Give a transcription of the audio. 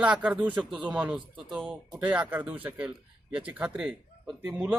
आकार देऊ शकतो जो माणूस, तो तो कुठेही आकार देऊ शकेल याची खात्री आहे. पण ती मुलं.